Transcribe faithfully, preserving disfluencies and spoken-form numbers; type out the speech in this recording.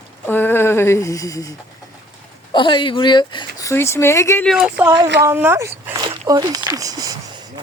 Ay. Ay, buraya su içmeye geliyor hayvanlar. Ay.